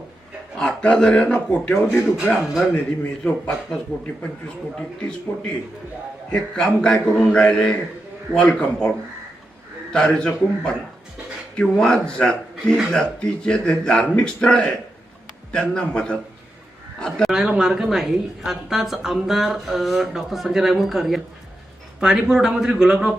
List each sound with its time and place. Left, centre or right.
0.5 s speech: centre
2.0 s a woman's voice: centre
5.3 s a man's voice: left
6.3 s speech: centre
9.9 s speech: centre
17.6 s a woman's voice: centre